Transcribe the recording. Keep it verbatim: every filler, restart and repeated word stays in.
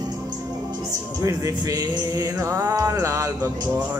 Seguirti fino all'alba poi.